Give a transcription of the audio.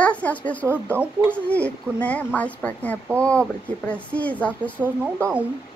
Assim, as pessoas dão pros ricos, né? Mas para quem é pobre, que precisa, as pessoas não dão.